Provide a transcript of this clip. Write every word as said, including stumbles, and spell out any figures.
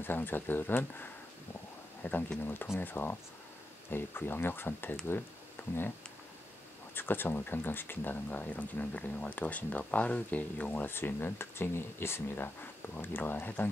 사용자들은 뭐 해당 기능을 통해서 AF 영역 선택을 통해 측거점을 변경시킨다든가 이런 기능들을 이용할 때 훨씬 더 빠르게 이용을 할 수 있는 특징이 있습니다. 또 이러한 해당